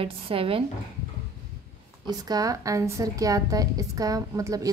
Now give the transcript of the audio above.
7। इसका आंसर क्या आता है, इसका मतलब।